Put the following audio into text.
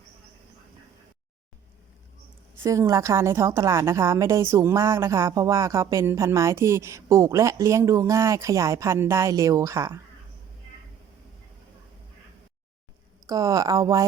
ซึ่งราคาในท้องตลาดนะคะ ไม่ได้สูงมากนะคะ เพราะว่าเขาเป็นพันไม้ที่ปลูกและเลี้ยงดูง่ายขยายพันธุ์ได้เร็วค่ะ ก็เอาไว้